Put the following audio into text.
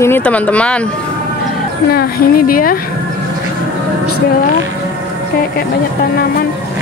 Ini teman-teman. Nah, ini dia. Bismillah. Kayak banyak tanaman.